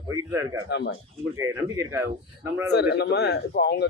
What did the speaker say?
போயிட்டு தான் இருக்காங்க. ஆமாங்க. உங்களுக்கு நம்பிக்கை இருக்கா நம்மளால? சார், நம்ம இப்போ அவங்க